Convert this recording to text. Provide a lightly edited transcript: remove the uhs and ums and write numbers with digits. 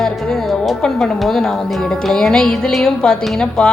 இருக்குது. இதை ஓப்பன் பண்ணும்போது நான் வந்து எடுக்கலை. ஏன்னா இதுலேயும் பார்த்தீங்கன்னா.